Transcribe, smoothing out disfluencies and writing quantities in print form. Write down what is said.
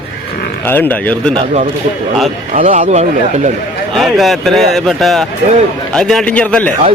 അതുണ്ടാ ചെറുതുണ്ടാ? അതൊക്കെ കൊടുത്തു. അത് വേണില്ല, കുഴപ്പമില്ലല്ലോ. അതൊക്കെ എത്ര പെട്ട? അത് നാട്ടിൻ ചെറുതല്ലേ?